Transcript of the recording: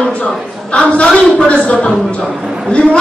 हुन्छ, ताम्सालिङ प्रदेश गठन हुन्छ।